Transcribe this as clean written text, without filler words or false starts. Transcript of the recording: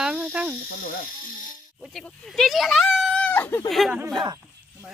Kuv tsis lawm.